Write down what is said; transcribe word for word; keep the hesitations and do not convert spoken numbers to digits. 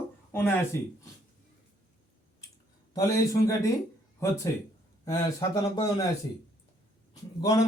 উনআশি। তাহলে এই সংখ্যাটি হচ্ছে সাতানব্বই উনআশি। গ।